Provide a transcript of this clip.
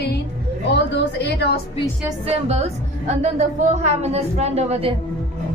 All those eight auspicious symbols, and then the four harmonious friend over there.